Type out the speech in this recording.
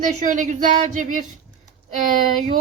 De şöyle güzelce bir